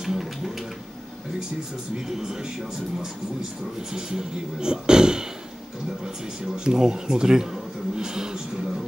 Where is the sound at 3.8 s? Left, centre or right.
Centre.